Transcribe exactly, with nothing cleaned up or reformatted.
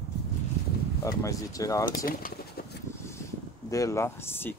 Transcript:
Ar mai zice alții, de la S I C.